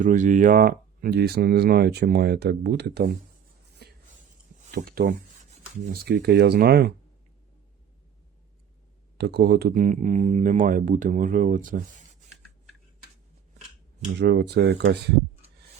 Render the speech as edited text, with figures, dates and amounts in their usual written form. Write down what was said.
Друзі, я дійсно не знаю, чи має так бути там. Тобто, наскільки я знаю, такого тут не має бути. Можливо, це якась.